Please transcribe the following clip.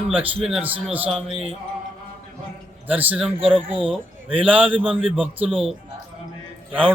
లక్ష్మీ నరసింహస్వామి దర్శనం కొరకు వేలాది మంది భక్తులు రావడం.